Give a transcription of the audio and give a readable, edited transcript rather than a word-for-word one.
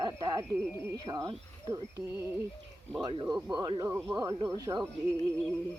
তাদেরই সন্ততি, বলো বলো বলো সবে।